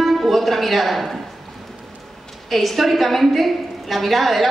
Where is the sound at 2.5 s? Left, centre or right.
Centre.